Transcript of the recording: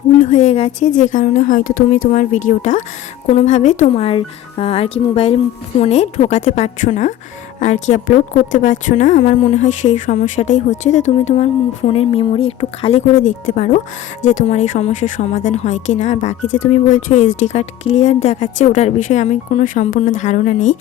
ফুল হয়ে গেছে, যে কারণে হয়তো তুমি তোমার ভিডিওটা কোনোভাবে তোমার আর কি মোবাইল ফোনে ঢোকাতে পারছো না, আর কি আপলোড করতে পারছো না। আমার মনে হয় সেই সমস্যাটাই হচ্ছে। তো তুমি তোমার ফোনের মেমোরি একটু খালি করে দেখতে পারো যে তোমার এই সমস্যার সমাধান হয় কি না। আর বাকি যে তুমি বলছো SD card clear দেখাচ্ছে, ওটার বিষয়ে আমি কোনো সম্পূর্ণ ধারণা নেই।